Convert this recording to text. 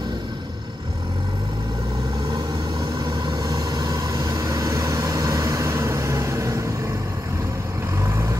(no speech)